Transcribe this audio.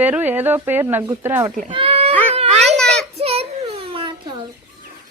పేరు ఏదో పేరు నాకు గుర్తు రావట్లే. మాట్లాడు.